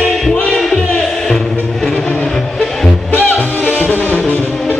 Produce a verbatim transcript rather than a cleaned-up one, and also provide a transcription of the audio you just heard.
Encuentre.